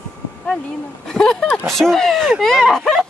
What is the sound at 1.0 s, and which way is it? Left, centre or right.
Speech, centre.